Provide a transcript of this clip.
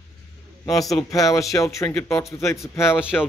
Nice little PowerShell trinket box with heaps of PowerShell